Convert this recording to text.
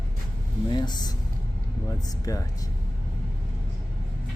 Низ 25.